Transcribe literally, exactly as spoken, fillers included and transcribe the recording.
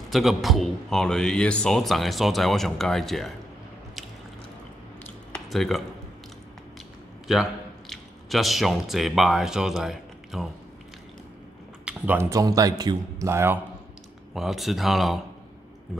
这个脯吼，就是伊的手掌的所在，我上佮意食的。这个，遮遮上济肉的所在，吼，软中带 Q，来哦，我要吃它了。你们。